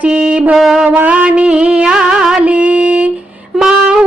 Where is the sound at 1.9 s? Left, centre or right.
Centre.